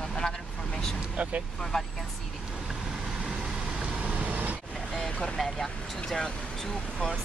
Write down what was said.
Another information for Vatican City. Cornelia 202.